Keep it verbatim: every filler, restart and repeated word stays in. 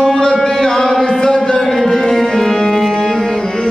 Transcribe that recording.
सूरत यार सजन दी।